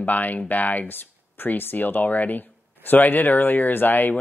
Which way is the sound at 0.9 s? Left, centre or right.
Left.